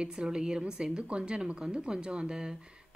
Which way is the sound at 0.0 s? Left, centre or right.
Right.